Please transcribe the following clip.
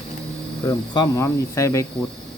เพิ่มความหอมนี่ใส่ใบกูด